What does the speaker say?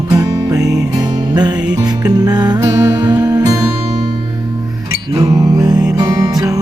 พัดไปแห่งใดกันนะ ลมเอ่ยลมเจ้า